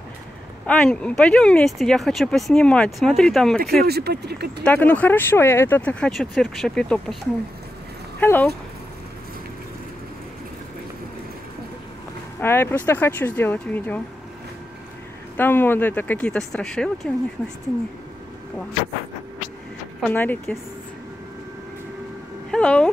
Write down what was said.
Ань, пойдем вместе, я хочу поснимать. Смотри, там цирк. Так Я уже Так, ну хорошо, я этот хочу цирк Шапито поснимать. Hello. А я просто хочу сделать видео. Там вот это какие-то страшилки у них на стене. Класс. Фонарики. Hello.